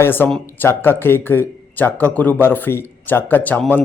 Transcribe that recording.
പായസം, ചക്ക കേക്ക്, ചക്കക്കുരു ബർഫി, ചക്ക ചമ്മന്തി.